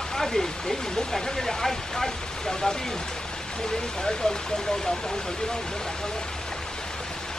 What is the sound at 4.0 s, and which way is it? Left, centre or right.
Speech, centre.